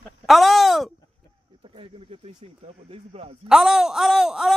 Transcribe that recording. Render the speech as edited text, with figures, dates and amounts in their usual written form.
Alô! Ele tá carregando aqui, tem sem tampa desde o Brasil. Alô, alô, alô!